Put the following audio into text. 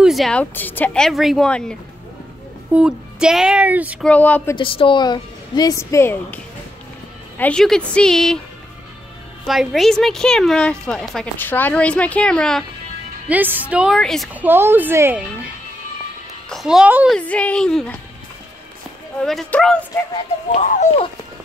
News out to everyone who dares grow up with a store this big. As you can see, if I raise my camera, if I could try to raise my camera, this store is closing. Closing! I'm going to throw this camera at the wall!